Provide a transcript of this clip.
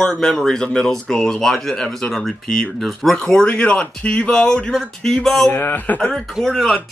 memories of middle school was watching that episode on repeat, just recording it on TiVo. Do you remember TiVo? Yeah. I recorded on